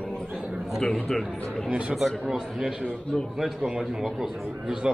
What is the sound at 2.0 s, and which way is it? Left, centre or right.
A man's voice, centre.